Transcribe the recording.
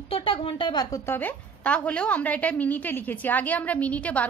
উত্তরটা ঘন্টায় বার করতে হবে, তাহলেও আমরা এটা মিনিটে লিখেছি। আগে আমরা মিনিটে বার।